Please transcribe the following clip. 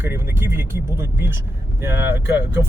Керівників, які будуть більш